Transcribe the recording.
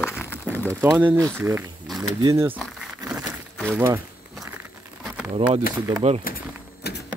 Betoninis ir medinis. Tai va, parodysiu dabar.